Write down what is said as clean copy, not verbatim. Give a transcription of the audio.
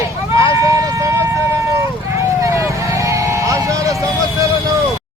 ఆశాల సమస్యలను, ఆశాల సమస్యలను.